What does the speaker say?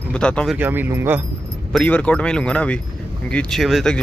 बताता हूँ फिर क्या मील लूँगा, प्री वर्कआउट में ही लूँगा ना अभी, क्योंकि 6 बजे तक।